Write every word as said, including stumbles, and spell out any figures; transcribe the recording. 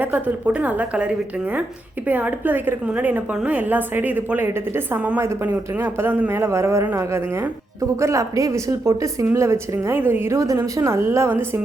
ஏலக்காய் தூள் போட்டு நல்லா கலரி விட்டுருங்க. இப்போ அடுப்பில் வைக்கிறதுக்கு முன்னாடி என்ன பண்ணணும், எல்லா சைடும் இது போல் எடுத்துகிட்டு சமமாக இது பண்ணி விட்ருங்க. அப்போ தான் வந்து மேலே வர வரன்னு ஆகாதுங்க. இப்போ குக்கரில் அப்படியே விசில் போட்டு சிம்மில் வச்சுருங்க. இது ஒரு இருபது நிமிஷம் நல்லா வந்து சிம்.